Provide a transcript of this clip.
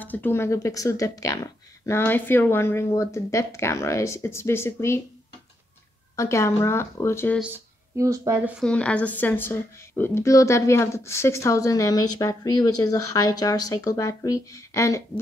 The 2 megapixel depth camera. Now, if you're wondering what the depth camera is, it's basically a camera which is used by the phone as a sensor. Below that we have the 6000 mAh battery, which is a high charge cycle battery, and